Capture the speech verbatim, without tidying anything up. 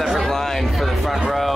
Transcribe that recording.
Separate line for the front row.